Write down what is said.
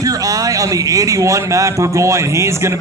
Your eye on the 81 Matt Burgoyne. He's going to